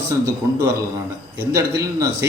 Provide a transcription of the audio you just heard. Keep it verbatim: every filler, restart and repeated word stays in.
விமர்சனத்துக்கு கொண்டு வரல. நான் எந்த இடத்துலையும் நான்.